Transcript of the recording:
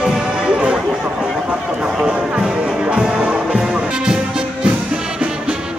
ขบวนที่สองนะครับจะนำโดย